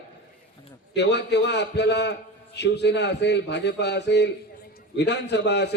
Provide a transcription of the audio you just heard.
तेव्हा तेव्हा आपल्याला शिवसेना असेल, भाजपा असेल, विधानसभा असेल.